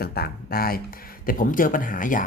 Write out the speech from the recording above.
ต่างๆ ได้ แต่ผมเจอปัญหาอย่าง